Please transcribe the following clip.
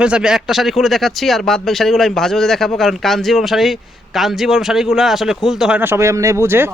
আমি একটা শাড়ি খুলে দেখাচ্ছি, আর বাদ বাকি শাড়িগুলো আমি ভাজে ভাজে দেখাবো, কারণ কাঞ্জিভরম শাড়িগুলো আসলে খুলতে হয় না, সবাই এমনি বুঝে।